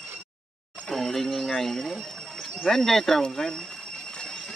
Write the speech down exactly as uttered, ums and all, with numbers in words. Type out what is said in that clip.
ពងលេងញ៉ៃញ៉ៃនេះសែនយាយត្រូវសែន។